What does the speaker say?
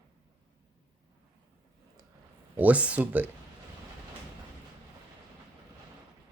Ось сюди.